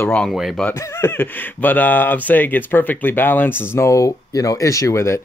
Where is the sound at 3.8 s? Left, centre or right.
Left.